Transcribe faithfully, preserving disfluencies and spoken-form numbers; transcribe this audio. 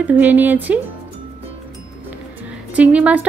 ধুয়ে নিয়েছি। চিংড়ি মাছটা।